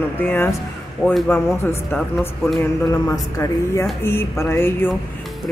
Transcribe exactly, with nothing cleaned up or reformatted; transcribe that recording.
Buenos días, hoy vamos a estarnos poniendo la mascarilla y para ello.